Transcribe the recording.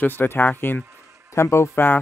Just attacking tempo fast.